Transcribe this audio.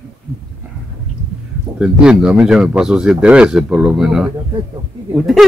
Te entiendo, a mí ya me pasó 7 veces por lo menos. Usted.